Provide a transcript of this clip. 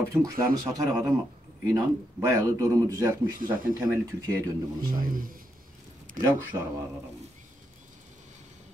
Bütün kuşlarını satarak adam inan bayağı durumu düzeltmişti. Zaten temeli Türkiye'ye döndü bunun sahibi. Güzel kuşları vardı adamın.